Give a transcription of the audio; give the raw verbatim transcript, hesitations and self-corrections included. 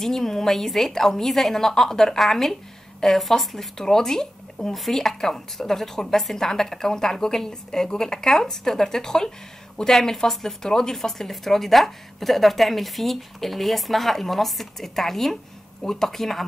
مميزات أو ميزة ان أنا أقدر اعمل آه، فصل افتراضي و free account. تقدر تدخل، بس انت عندك account على Google، Google account، تقدر تدخل وتعمل فصل افتراضي. الفصل الافتراضي ده بتقدر تعمل فيه اللي هي اسمها المنصة التعليم والتقييم عن.